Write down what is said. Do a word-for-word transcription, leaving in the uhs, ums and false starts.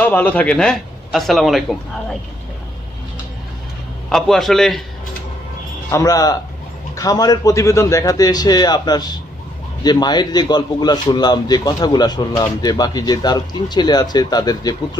ভালো থাকেন। হ্যাঁ, আসসালামু আলাইকুম। আপু, আসলে আমরা খামারের প্রতিবেদন দেখাতে এসে আপনার যে মায়ের যে গল্পগুলা শুনলাম, যে কথাগুলা শুনলাম, যে বাকি যে তার তিন ছেলে আছে তাদের যে পুত্র।